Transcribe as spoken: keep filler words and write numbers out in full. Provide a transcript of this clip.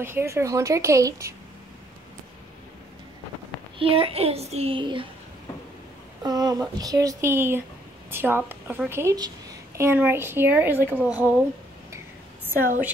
Here's her haunted cage. Here is the, um, here's the top of her cage, and right here is like a little hole, so she